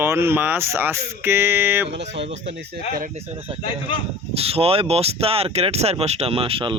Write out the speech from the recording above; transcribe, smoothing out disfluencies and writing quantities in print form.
Ton মাছ আজকে। 6 বস্তা নিচে, ক্যারেট নিচে। 6 বস্তা আর ক্যারেট 4-5টা, মাশাআল্লাহ।